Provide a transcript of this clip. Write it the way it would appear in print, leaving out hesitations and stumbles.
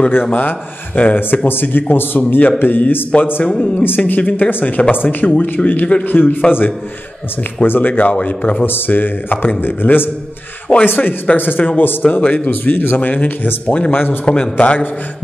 Programar, você conseguir consumir APIs pode ser um incentivo interessante, é bastante útil e divertido de fazer. Bastante coisa legal aí para você aprender, beleza? Bom, é isso aí. Espero que vocês estejam gostando aí dos vídeos. Amanhã a gente responde mais uns comentários.